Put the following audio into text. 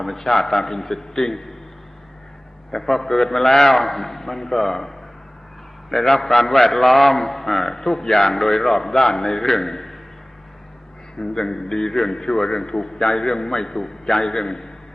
รมชาติตาม instinct แต่พอเกิดมาแล้ว มันก็ได้รับการแวดล้อมทุกอย่างโดยรอบด้านในเรื่องดีเรื่องชั่วเรื่องถูกใจเรื่องไม่ถูกใจเรื่อง